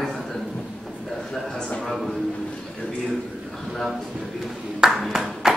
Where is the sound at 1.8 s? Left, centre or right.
Centre.